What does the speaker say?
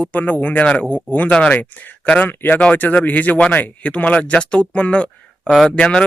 उत्पन्न होऊन जाणार आहे. कारण या गावाचे जर हे जे वाण आहे हे तुम्हाला जास्त उत्पन्न देणारं.